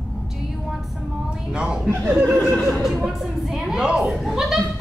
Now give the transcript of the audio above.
Do you want some Molly? No. Do you want some Xanax? No. Well, what the